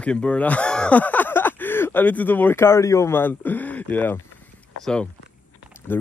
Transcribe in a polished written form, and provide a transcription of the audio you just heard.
Fucking burn out. I need to do more cardio, man. Yeah. So the